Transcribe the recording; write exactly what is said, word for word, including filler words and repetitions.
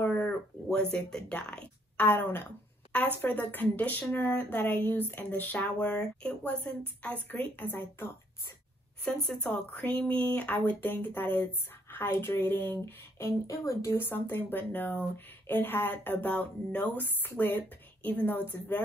Or was it the dye? I don't know. As for the conditioner that I used in the shower, it wasn't as great as I thought. Since it's all creamy, I would think that it's hydrating and it would do something, but no, it had about no slip, even though it's very